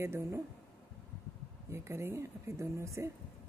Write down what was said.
ये दोनों ये करेंगे और फिर दोनों से।